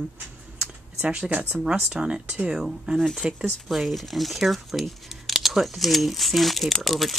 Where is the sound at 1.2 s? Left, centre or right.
Right.